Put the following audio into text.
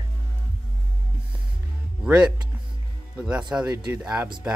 Ripped. Look, that's how they did abs back.